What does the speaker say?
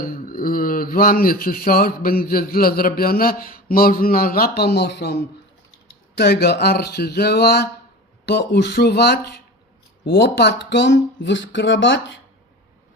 Złamie czy coś, będzie źle zrobione, można za pomocą tego arcydzieła pousuwać łopatką, wyskrobać.